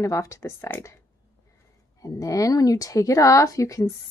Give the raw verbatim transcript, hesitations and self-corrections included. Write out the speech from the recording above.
Of off to the side. And then when you take it off, you can